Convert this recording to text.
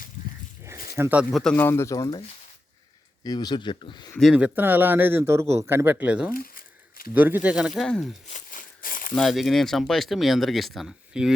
ఎంత అద్భుతంగా ఉందో చూడండి ఈ ఉసిరి చెట్టు. దీని విత్తనం ఎలా అనేది ఇంతవరకు కనిపెట్టలేదు. దొరికితే కనుక నా దగ్గర నేను సంపాదిస్తే మీ అందరికీ ఇస్తాను. ఈ.